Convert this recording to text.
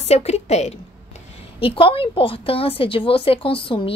Seu critério. E qual a importância de você consumir